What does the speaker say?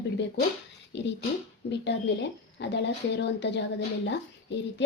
ಬಿಡಬೇಕು. ಈ ರೀತಿ ಬಿಟ್ಟಾದಮೇಲೆ ಆ ದಳ ಸೇರೋವಂಥ ಜಾಗದಲ್ಲೆಲ್ಲ ಈ ರೀತಿ.